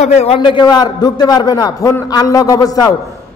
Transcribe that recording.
অন্য কেউ আর ঢুকতে পারবে না ফোন আনলক অবস্থাও।